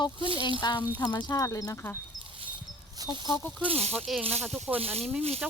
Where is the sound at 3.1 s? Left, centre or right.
Right.